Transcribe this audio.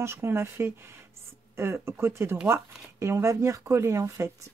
Qu'on a fait côté droit et on va venir coller en fait.